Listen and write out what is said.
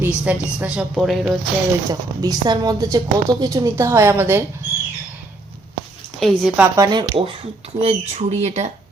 বিছনা টিছনা সব পড়ে রয়েছে। আর ওই দেখো বিছনার মধ্যে যে কত কিছু নিতে হয় আমাদের। এই যে পাপানের ওষুধের ঝুড়ি এটা।